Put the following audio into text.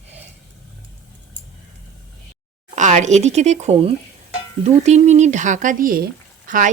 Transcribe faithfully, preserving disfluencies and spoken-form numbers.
আর এদিকে দেখুন, দু তিন মিনিট ঢাকা দিয়ে হাই।